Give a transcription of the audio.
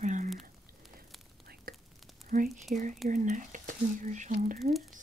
From like right here at your neck to your shoulders.